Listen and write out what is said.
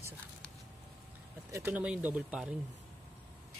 At ito naman yung double paring.